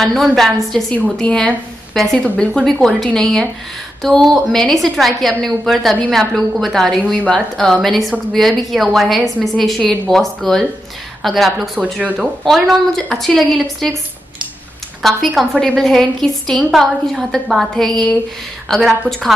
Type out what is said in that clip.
Unknown brands जैसी होती हैं वैसी तो बिल्कुल भी क्वालिटी नहीं है। तो मैंने इसे ट्राई किया अपने ऊपर, तभी मैं आप लोगों को बता रही हूँ ये बात। मैंने इस वक्त वेयर भी किया हुआ है, इसमें से shade boss girl, अगर आप लोग सोच रहे हो तो। All in all मुझे अच्छी लगी लिपस्टिक्स, काफ़ी कंफर्टेबल है। इनकी स्टेइंग पावर की जहाँ तक बात है, ये अगर आप कुछ खा